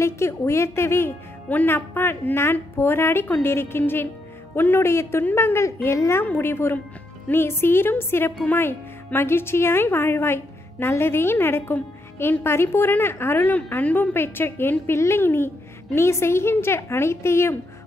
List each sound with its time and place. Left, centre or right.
0.0 s a woman's voice: left